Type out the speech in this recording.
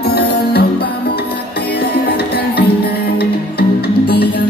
Nos vamos a quedar hasta el final.